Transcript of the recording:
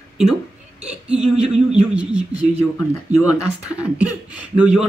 You know, you understand. No, you.